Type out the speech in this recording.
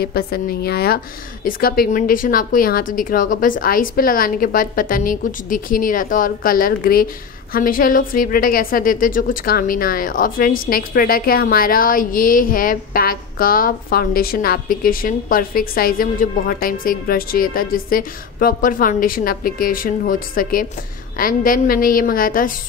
पसंद नहीं आया। इसका पिगमेंटेशन आपको यहाँ तो दिख रहा होगा, बस आईज़ पे लगाने के बाद पता नहीं कुछ दिख ही नहीं रहा था और कलर ग्रे। हमेशा लोग फ्री प्रोडक्ट ऐसा देते हैं जो कुछ काम ही ना आए। और friends next product है हमारा, ये है पैक का foundation application, perfect size है। मुझे बहुत टाइम से एक ब्रश चाहिए था जिससे proper foundation application हो सके। एंड then मैंने ये मंगाया था।